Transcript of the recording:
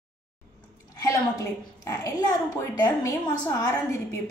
Hello மக்களே, எல்லாரும் போயிட்டு மே மாதம் 6ஆம் தேதி போய்.